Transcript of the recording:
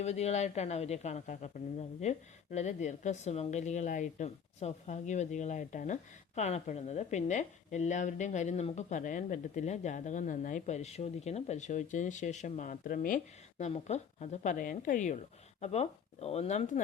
ായിട്ടാണ് അവരെ കണക്കാക്കപ്പെടുന്നത്. അവർ വളരെ ദീർഘസുമംഗലികളായിട്ടും സൗഭാഗ്യവതികളായിട്ടാണ് കാണപ്പെടുന്നത്. പിന്നെ എല്ലാവരുടെയും കാര്യം നമുക്ക് പറയാൻ പറ്റത്തില്ല. ജാതകം നന്നായി പരിശോധിക്കണം. പരിശോധിച്ചതിന് ശേഷം മാത്രമേ നമുക്ക് അത് പറയാൻ കഴിയുള്ളൂ. അപ്പോൾ ഒന്നാമത്തെ